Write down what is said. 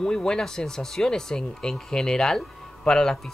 Muy buenas sensaciones en general para la afición.